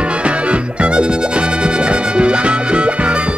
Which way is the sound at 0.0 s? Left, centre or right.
Right.